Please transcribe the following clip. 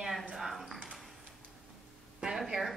And I'm a parent.